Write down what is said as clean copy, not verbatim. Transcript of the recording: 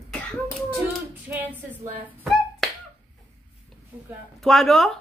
Come on. Two chances left. 3 do?